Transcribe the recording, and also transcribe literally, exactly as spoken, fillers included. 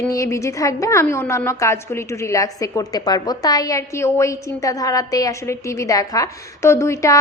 নিয়ে বিজি থাকবে, আমি অন্যান্য কাজগুলো একটু রিল্যাক্সে করতে পারবো। তাই আর কি ওই চিন্তাধারাতে আসলে টিভি দেখা। তো দুইটা।